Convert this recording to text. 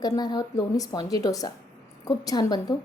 करणार आहोत लोणी स्पॉन्जी डोसा. खूप छान बनतो.